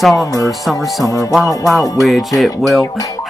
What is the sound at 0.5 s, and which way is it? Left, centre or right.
Speech, centre.